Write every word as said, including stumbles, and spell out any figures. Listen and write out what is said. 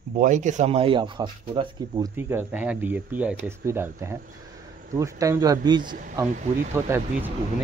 बुआई के समय या फास्फोरस की पूर्ति करते हैं या D A P या H S P डालते हैं तो उस टाइम जो है बीज अंकुरित होता है, बीज उगने।